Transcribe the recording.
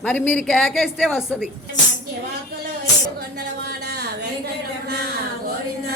మరి మీరు కేకేస్తే వస్తుంది. మంచి వాక్కులు కొండలవాడ వెంకటరమణ గోవింద.